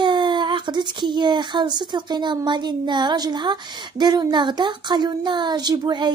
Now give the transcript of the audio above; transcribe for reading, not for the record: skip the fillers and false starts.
عقدت كي خلصت لقينا مالين راجلها داروا لنا غدا، قالوا لنا جيبوا.